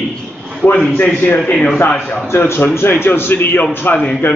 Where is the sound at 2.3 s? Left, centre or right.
Left.